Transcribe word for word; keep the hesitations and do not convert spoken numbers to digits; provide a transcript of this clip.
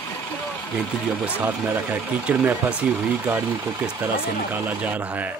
बेंती जो है वो साथ में रखा है। कीचड़ में फंसी हुई गाड़ियों को किस तरह से निकाला जा रहा है।